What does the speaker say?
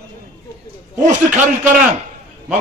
پونٛسہٕ تہِ خرٕچ کران۔